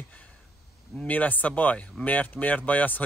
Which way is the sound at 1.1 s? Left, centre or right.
Left.